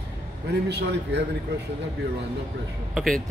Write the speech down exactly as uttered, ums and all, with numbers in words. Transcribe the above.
My name is Sonny. If you have any questions, I'll be around. No pressure. Okay.